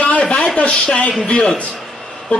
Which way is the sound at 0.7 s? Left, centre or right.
Left.